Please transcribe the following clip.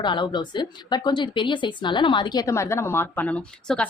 அளவு blouse. But கொஞ்சம் இது பெரிய சைஸ்னால நம்ம அதுக்கேற்ற மாதிரி தான் நம்ம மார்க் பண்ணணும். ஸோ.